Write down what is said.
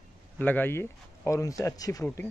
लगाइए और उनसे अच्छी फ्रूटिंग।